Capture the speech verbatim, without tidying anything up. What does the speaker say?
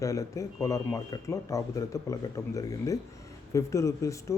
కాయలు అయితే కోలార్ మార్కెట్లో టాప్ ధర అయితే పలకటం జరిగింది. Fifty rupees to.